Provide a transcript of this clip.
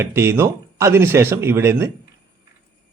Cut ചെയ്യുന്നു. അതിനുശേഷം ഇവിടെ നിന്ന്